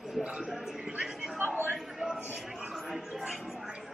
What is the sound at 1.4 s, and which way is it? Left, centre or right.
Speech, right.